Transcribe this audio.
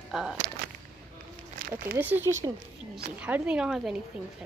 Okay, this is just confusing. How do they not have anything?